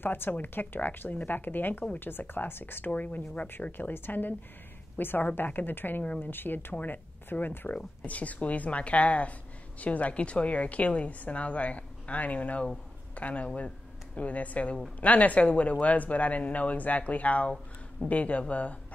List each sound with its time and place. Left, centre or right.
0.0 s speech: left
3.7 s speech: left
6.7 s a woman's voice: left